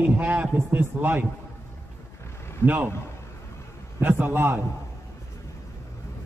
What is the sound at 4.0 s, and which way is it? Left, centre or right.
Speech, right.